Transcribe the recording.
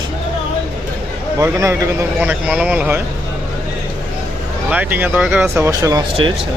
বরগুনা কিন্তু অনেক মালামাল হয়। লাইটিংয়ের দরকার আছে অবশ্যই লঞ্চটির।